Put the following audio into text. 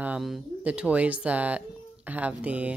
The toys that have the